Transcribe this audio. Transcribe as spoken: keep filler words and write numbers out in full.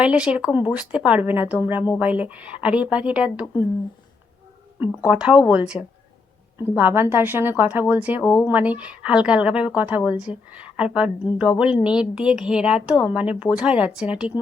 মোবাইলে সেরকম বুঝতে পারবে না তোমরা মোবাইলে। আর এই পাখিটা কথাও বলছে, বাবান তার সঙ্গে কথা বলছে, ও মানে হালকা হালকাভাবে কথা বলছে। আর ডবল নেট দিয়ে ঘেরা তো মানে বোঝা যাচ্ছে না ঠিক।